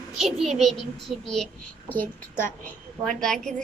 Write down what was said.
Kediye vereyim, kediye. Kedi tutar. Bu arada arkadaşlar.